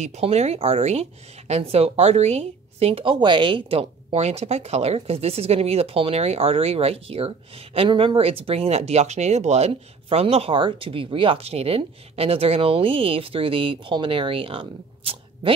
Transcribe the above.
Pulmonary artery. And so artery, think away, don't orient it by color, because this is going to be the pulmonary artery right here. And remember, it's bringing that deoxygenated blood from the heart to be reoxygenated, and those are going to leave through the pulmonary vein.